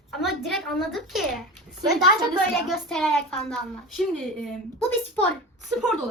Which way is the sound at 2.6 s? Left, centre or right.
Centre.